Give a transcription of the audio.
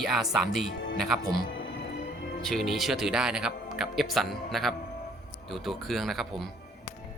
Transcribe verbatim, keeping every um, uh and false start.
อาร์ สาม ดี นะครับผม ชื่อนี้เชื่อถือได้นะครับกับ Epson นะครับ ดูตัวเครื่องนะครับผม